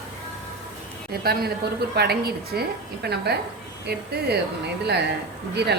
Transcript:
இது பாருங்கள், இந்த பொறுப்பு அடங்கிடுச்சு. இப்போ நம்ம எடுத்து இதில் ஜீரால.